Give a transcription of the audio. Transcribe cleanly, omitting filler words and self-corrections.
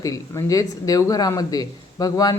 म्हणजेच देवघरामध्ये भगवान.